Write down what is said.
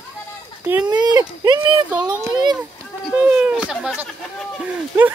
Ini, tolongin. Rusak banget.